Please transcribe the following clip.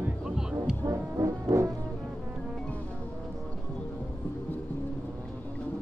One more.